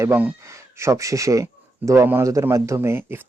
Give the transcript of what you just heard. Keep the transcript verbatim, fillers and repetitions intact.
এবং সবশেষে দোয়া মোনাজাতের মাধ্যমে।